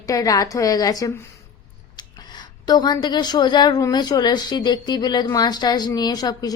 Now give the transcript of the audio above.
রাত হয়ে গেছে। তো ওখান থেকে সোজা রুমে চলে এসেছি। দেখতেই পেলে মাছ টাছ নিয়ে সব কিছু।